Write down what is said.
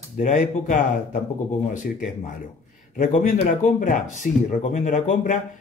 De la época tampoco podemos decir que es malo. ¿Recomiendo la compra? Sí, recomiendo la compra.